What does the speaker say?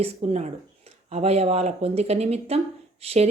తీసుకున్నాడు. అవయవాల పొందిక నిమిత్తం.